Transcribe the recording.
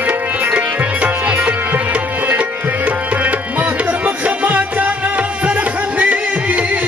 ما تر مخه ما جانان سره خندېږي.